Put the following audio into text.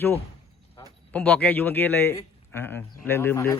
ชู ผมบอกแกอยู่เมื่อกี้เลย เลยลืม